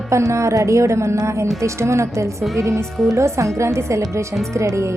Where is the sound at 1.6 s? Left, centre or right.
Right.